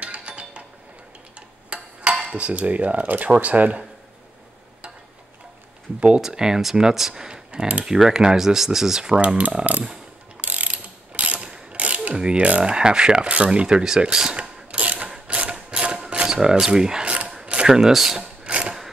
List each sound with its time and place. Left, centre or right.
0.0 s music: right
1.7 s a sound: right
2.3 s speech: right
5.9 s speech: right
6.2 s speech: centre
7.8 s speech: centre
10.4 s mechanisms: right
15.0 s a sound: right
17.6 s speech: centre
18.2 s sewing machine: right